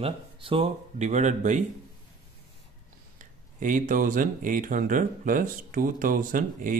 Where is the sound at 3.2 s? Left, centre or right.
Right.